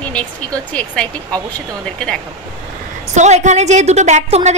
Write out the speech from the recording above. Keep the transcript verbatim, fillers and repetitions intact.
Next কি করছি exciting অবশ্যই তোমাদেরকে দেখাবো। সো এখানে যে দুটো ব্যাগ তোমরা।